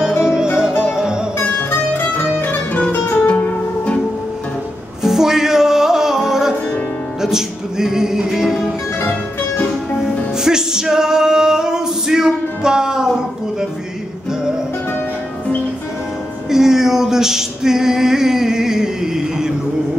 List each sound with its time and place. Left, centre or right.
0.8 s music: centre
3.3 s music: left
5.0 s music: centre
10.3 s music: centre
16.4 s music: centre